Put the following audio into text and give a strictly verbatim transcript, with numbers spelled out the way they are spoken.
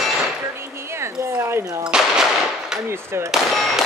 Dirty hands. Yeah, I know. I'm used to it.